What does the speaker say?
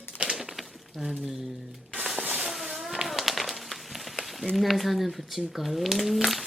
마늘, 맨날 사는 부침가루.